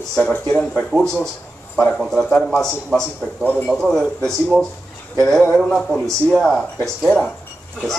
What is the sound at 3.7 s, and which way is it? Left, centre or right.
Speech, centre.